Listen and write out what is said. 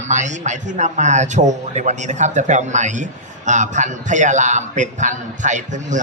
ไหมที่นำมาโชว์ในวันนี้นะครับ จะเป็นไหม พันธุ์พญารามเป็นพันธุ์ไทยพื้นเมือง